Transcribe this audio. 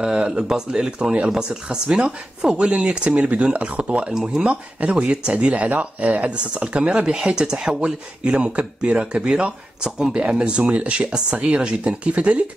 الإلكتروني البسيط الخاص بنا فهو لن يكتمل بدون الخطوة المهمة، ألا وهي التعديل على عدسة الكاميرا بحيث تتحول إلى مكبرة كبيرة تقوم بعمل zoom للأشياء الصغيرة جدا. كيف ذلك؟